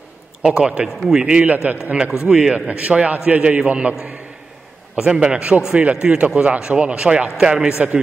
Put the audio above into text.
Akart egy új életet, ennek az új életnek saját jegyei vannak, az embernek sokféle tiltakozása van a saját természetű.